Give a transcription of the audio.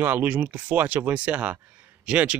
Uma luz muito forte, eu vou encerrar. Gente,